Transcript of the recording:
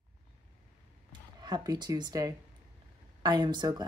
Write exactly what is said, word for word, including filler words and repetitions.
Happy Tuesday. I am so glad.